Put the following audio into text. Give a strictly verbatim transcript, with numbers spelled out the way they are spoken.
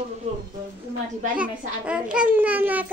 उमाथि बारीमा।